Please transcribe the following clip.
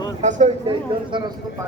가서 이제 이런 사람도.